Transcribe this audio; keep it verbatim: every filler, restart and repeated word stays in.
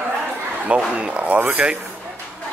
Molten lava cake.